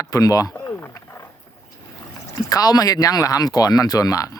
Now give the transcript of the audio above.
ພຸ້ນบ่ เออ เขาเอามาเฮ็ดหยังล่ะหำ ก้อนมันส่วนมาก?